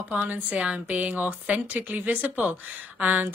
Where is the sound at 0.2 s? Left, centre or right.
Right.